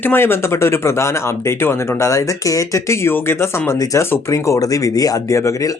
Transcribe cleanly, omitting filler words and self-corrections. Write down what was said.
ഇതുമായി ബന്ധപ്പെട്ട ഒരു പ്രധാന അപ്ഡേറ്റ് വന്നിട്ടുണ്ട്. അതായത് കെടെറ്റ് യോഗ്യത സംബന്ധിച്ച സുപ്രീം കോടതി വിധി അധ്യാപകരിൽ